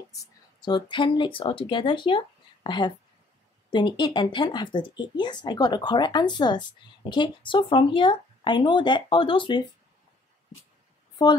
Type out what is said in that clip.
So 10 legs altogether here. I have 28 and 10, I have 38. Yes, I got the correct answers. Okay, so from here, I know that all those with 4